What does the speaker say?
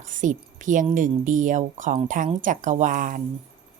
สิทธิ์เพียงหนึ่งเดียวของทั้งจักรวาล